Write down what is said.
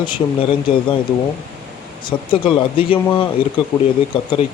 Calcium நிறைஞ்சது தான் இதுவும். சத்துக்கள் அதிகமாக இருக்கக்கூடியது.